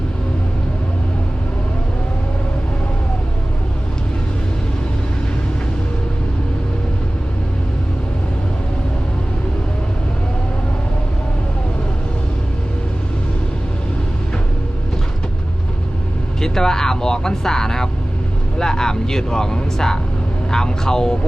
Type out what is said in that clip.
คิดแต่ว่าอามออกมันสานะครับ เวลาอามยืดออกมันสาอามเข่า